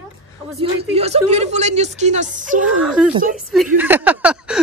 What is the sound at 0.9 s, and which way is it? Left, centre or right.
A woman's voice, right.